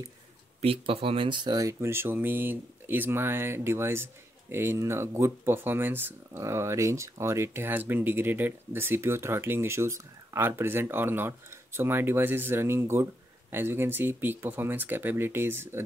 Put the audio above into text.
Peak performance, it will show me is my device in a good performance range or it has been degraded, the CPU throttling issues are present or not. So my device is running good. As you can see, peak performance capability is